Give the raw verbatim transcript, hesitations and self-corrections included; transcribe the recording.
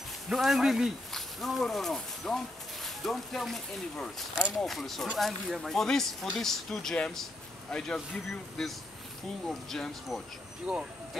No angry me. No, no, no. Don't, don't tell me any words. I'm awfully sorry. No angry, my For this, for these two gems, I just give you this full of gems watch. ပြီးတော့